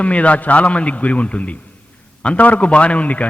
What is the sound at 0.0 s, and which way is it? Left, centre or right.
A man's voice, left.